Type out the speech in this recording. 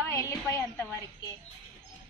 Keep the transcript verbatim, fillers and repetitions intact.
వెళ్ళిపోయేంత వరకే.